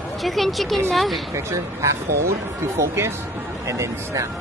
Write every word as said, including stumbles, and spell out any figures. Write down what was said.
Chicken, chicken na. Take a picture, half hold to focus, and then snap.